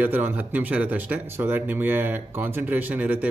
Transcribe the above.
ಥರ ಒಂದು 10 ನಿಮಿಷ ಇರುತ್ತೆ ಅಷ್ಟೇ. ಸೊ that ನಿಮಗೆ ಕಾನ್ಸಂಟ್ರೇಷನ್ ಇರುತ್ತೆ.